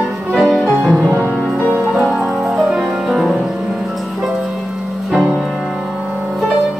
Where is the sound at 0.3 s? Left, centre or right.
Centre.